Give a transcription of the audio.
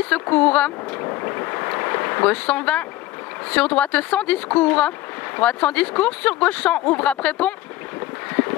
Court. Gauche 120, sur droite 110 court. Droite 110 court, sur gauche 100, ouvre après pont.